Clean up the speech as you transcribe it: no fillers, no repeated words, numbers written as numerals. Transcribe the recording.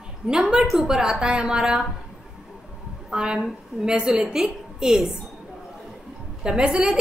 Number 2 पर आता है हमारा Mesolithic age. The Mesolithic